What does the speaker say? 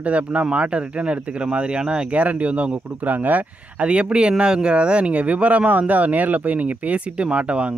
அப்படின்னா மாட்டை ரிட்டர்ன் எடுத்துக்கிற மாதிரியான கேரண்டி வந்து அவங்க கொடுக்குறாங்க. அது எப்படி என்னங்கிறத நீங்கள் விவரமாக வந்து அவர் நேரில் போய் நீங்கள் பேசிட்டு மாட்டை வாங்க.